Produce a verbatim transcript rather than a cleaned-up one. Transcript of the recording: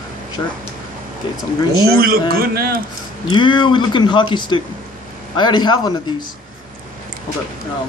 Shirt. Okay, some green shirt. Ooh, you look good now. Yeah, we looking hockey stick. I already have one of these. Hold up. Um.